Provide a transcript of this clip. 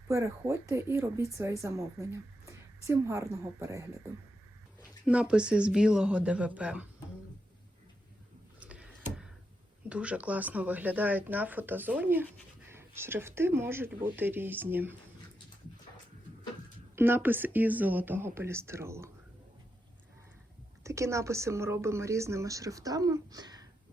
Переходьте і робіть свої замовлення. Всім гарного перегляду. Написи з білого ДВП. Дуже класно виглядають на фотозоні. Шрифти можуть бути різні. Напис із золотого полістиролу. Такі написи ми робимо різними шрифтами.